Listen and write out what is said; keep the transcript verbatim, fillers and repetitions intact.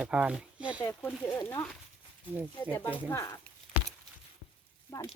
พาน แล้วแต่คนที่เอิ้นเนาะ แล้วแต่บางภาค บ้าน